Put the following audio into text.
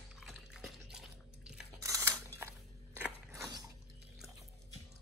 (no speech)